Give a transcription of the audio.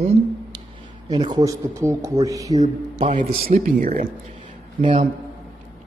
And of course the pool court here by the sleeping area. Now,